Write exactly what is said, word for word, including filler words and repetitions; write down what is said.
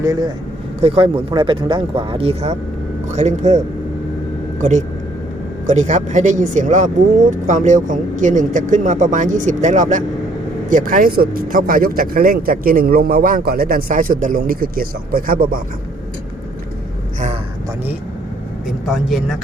เรื่อยๆ ค่อยๆ หมุนพวงมาลัยไปทางด้านขวาดีครับกดคันเร่งเพิ่ม กดอีก กดอีกครับ ให้ได้ยินเสียงรอบบูทความเร็วของเกียร์หนึ่งจะขึ้นมาประมาณ ยี่สิบ ได้รอบแล้ว เหยียบคลัตช์ให้สุดเท้าขวายกจากคันเร่งจากเกียร์หนึ่งลงมาว่างก่อนและดันซ้ายสุดดันลงนี่คือเกียร์สองปล่อยคลัตช์เบาๆครับ อ่า ตอนนี้ เป็นตอนเย็นนะ